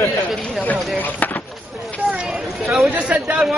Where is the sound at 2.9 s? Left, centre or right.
Centre.